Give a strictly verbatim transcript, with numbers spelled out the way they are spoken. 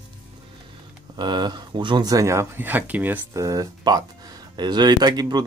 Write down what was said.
e, urządzenia, jakim jest e, pad. Jeżeli taki brudny